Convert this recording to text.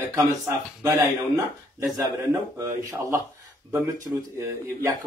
ከመጻፍ በላይ ነውና ለዛ ብለን ነው። ኢንሻአላህ በምትችሉት ያክል።